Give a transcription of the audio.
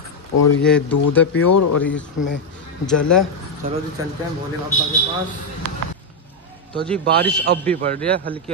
और ये दूध है प्योर और इसमें जल है। चलो जी चलते हैं भोले बाबा के पास। तो जी बारिश अब भी पड़ रही है हल्की।